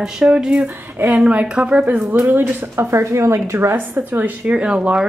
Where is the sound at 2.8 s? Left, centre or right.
Right.